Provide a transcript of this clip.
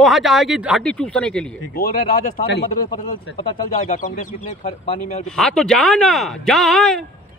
वहां जाएगी हड्डी चूसने के लिए। बोल रहे राजस्थान और मध्य प्रदेश पता चल जाएगा कांग्रेस कितने पानी में। हाँ तो जा ना, जा।